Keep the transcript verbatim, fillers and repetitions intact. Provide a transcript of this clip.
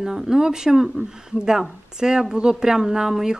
Ну, в общем, да, це було прямо на моїх.